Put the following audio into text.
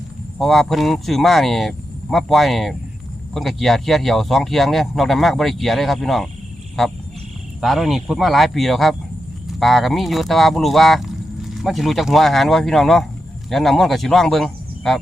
เพราะว่าเพิ่นซื้อมานี่มาปล่อยนี่เพิ่นก็เกียร์เที่ยเที่ยวสองเที่ยงเนี่ยนอกนั้นมากบ่ได้เกียร์เลยครับพี่น้องครับ สาตัวนี้ขุดมาหลายปีแล้วครับ ปลาก็มีอยู่แต่ว่าบ่รู้ว่า มันสิรู้จักหัวอาหารว่าพี่น้องเนาะเดี๋ยวน้ำมันต์ก็สิลองเบิ่งครับ